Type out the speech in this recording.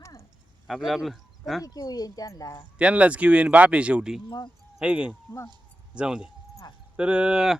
आपलं आपलं. कधी किव येईन त्यांना? त्यांनाच किव येईन, बाप आहे शेवटी. मग. आहे काय? मग. जाऊन दे. हा. तर.